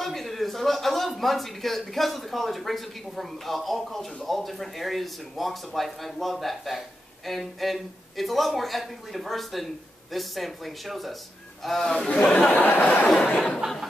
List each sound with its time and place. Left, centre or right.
0.0 s speech: centre
11.9 s speech: centre
12.3 s speech: left
12.8 s a sound: left